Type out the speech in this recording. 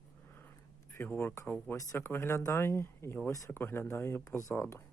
Фігурка ось як виглядає і ось як виглядає позаду.